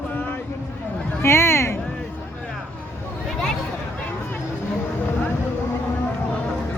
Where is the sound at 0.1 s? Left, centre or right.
Left.